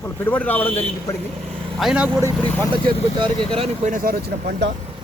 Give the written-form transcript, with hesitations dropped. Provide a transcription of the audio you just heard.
పెట్టుబడి రావడం జరిగింది ఇప్పటికీ. అయినా కూడా ఇప్పుడు ఈ పంట చేతికి వచ్చేవారికి ఎకరానికి పోయినసారి వచ్చిన పంట.